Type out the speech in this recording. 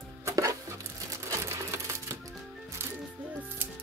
What is this?